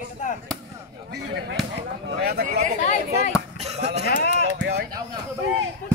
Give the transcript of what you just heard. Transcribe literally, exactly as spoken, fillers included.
Side, side.